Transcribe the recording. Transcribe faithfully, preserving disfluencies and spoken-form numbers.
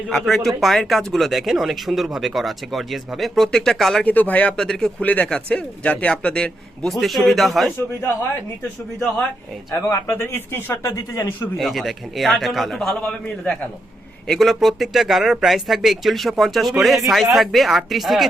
আপনারা একটু পায়ের কাজগুলো দেখেন, অনেক সুন্দরভাবে করা আছে, গর্জিয়াস ভাবে। প্রত্যেকটা কালার কিন্তু ভাইয়া আপনাদেরকে খুলে দেখাচ্ছে যাতে আপনাদের বুঝতে সুবিধা হয়, সুবিধা হয়, নিতে সুবিধা হয় এবং আপনাদের স্ক্রিনশটটা দিতে জানি সুবিধা হয়। এই যে দেখেন, এই একটা তার জন্য একটু কালার। ভালোভাবে মিলে দেখানো। এগুলো প্রত্যেকটা গারার প্রাইস থাকবে একচল্লিশশো পঞ্চাশ করে, খুবই heavy কাজ। সাইজ থাকবে আটত্রিশ থেকে।